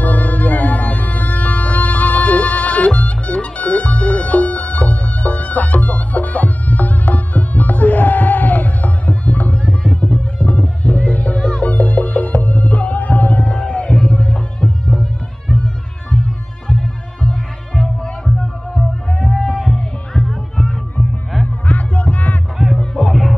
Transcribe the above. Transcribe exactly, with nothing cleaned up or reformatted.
Surya.